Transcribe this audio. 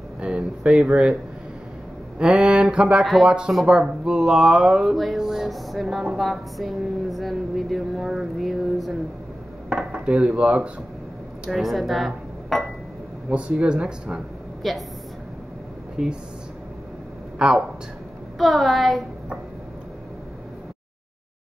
And favorite. And come back to watch some of our vlogs. Playlists and unboxings, and we do more reviews and daily vlogs. Already said that. We'll see you guys next time. Yes. Peace out. Bye.